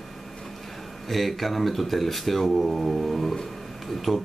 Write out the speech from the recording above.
Κάναμε το τελευταίο, το